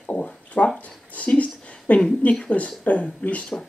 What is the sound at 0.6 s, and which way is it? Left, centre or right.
Speech, left.